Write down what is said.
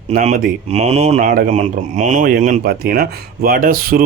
நமது மனோ நாடக மன்றம். மனோ எங்கன்னு பார்த்தீங்கன்னா வட.